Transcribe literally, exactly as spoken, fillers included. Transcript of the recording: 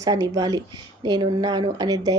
భరోసానివ్వాలి. నేనున్నాను అనే ధైర్యం.